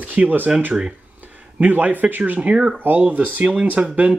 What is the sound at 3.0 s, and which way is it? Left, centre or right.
Speech, right.